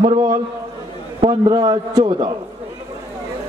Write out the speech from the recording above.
बल 15-14।